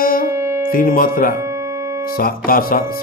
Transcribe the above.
3 मात्रा तार।